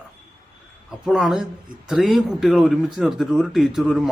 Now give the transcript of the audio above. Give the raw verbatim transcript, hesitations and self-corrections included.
അപ്പോഴാണ് ഇത്രയും കുട്ടികൾ ഒരുമിച്ച് നിർത്തിയിട്ട് ഒരു ടീച്ചർ ഒരു.